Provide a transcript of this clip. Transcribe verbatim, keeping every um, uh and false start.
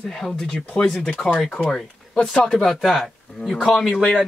The hell did you poison Dakari Corey? Let's talk about that. You call me late at